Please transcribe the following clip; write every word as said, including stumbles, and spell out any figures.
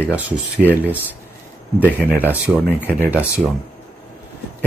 A sus fieles de generación en generación.